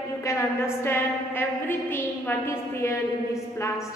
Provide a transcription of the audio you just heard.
You can understand everything what is there in this plastic.